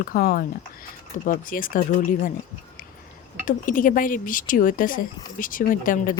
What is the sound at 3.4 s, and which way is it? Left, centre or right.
A woman's voice, left.